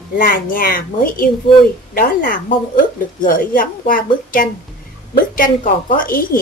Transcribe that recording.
Là nhà mới yên vui, đó là mong ước được gửi gắm qua bức tranh. Bức tranh còn có ý nghĩa.